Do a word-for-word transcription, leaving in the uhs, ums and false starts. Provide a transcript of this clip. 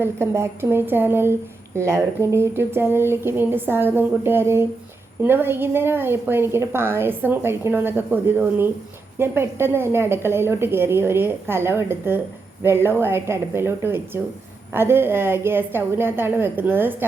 Welcome back to my channel. എല്ലാവർക്കും എന്റെ YouTube ചാനലിലേക്ക് വീണ്ടും സ്വാഗതം കൂട്ടുകാരെ. ഇന്ന് വൈകുന്നേരം ആയപ്പോൾ എനിക്കൊരു പായസം കഴിക്കണമെന്നൊക്കെ കൊതി തോന്നി. ഞാൻ പെട്ടെന്ന് തന്നെ അടുക്കളയിലോട്ട് കയറി ഒരു കലമെടുത്ത് വെള്ളവുമായിട്ട് അടുപ്പിലോട്ട് വെച്ചു. അത് ഗ്യാസ് സ്റ്റൗവിനകത്താണ് വെക്കുന്നത്.